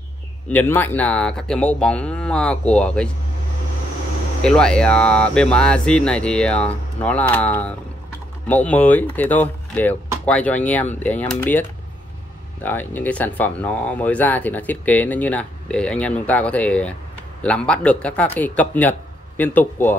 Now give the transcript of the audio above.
Nhấn mạnh là các cái mẫu bóng của cái loại BMA zin này thì nó là mẫu mới thế thôi, để quay cho anh em để anh em biết. Đấy, những cái sản phẩm nó mới ra thì nó thiết kế nó như nào để anh em chúng ta có thể nắm bắt được các cái cập nhật liên tục của.